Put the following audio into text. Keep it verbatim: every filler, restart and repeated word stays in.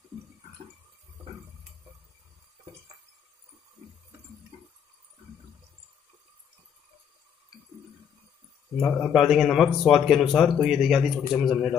अब डाल देंगे नमक स्वाद के अनुसार। तो ये देखिए आधी छोटी चम्मच हमने डाल।